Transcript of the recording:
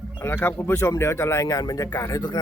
เอาละครับคุณผู้ชมเดี๋ยวจะรายงานบรรยากาศให้ทุกท่าน